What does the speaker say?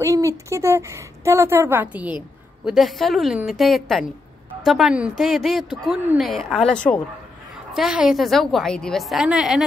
قيمة كده 3 4 أيام ودخله للنتاية التانية. طبعا النتاية دي تكون على شغل فهيتزوجوا عادي، بس أنا.